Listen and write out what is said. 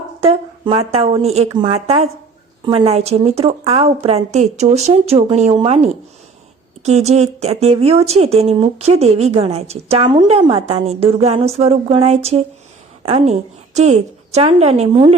માતાઓની એક માતા મનાય છે. મિત્રો, આ ઉપરાંત તે 64 જોગણીઓમાંની કે જે દેવીઓ છે તેની મુખ્ય દેવી ગણાય છે. ચામુંડા માતાને દુર્ગાનું સ્વરૂપ ગણાય છે અને જે ચંડ અને મુંડ.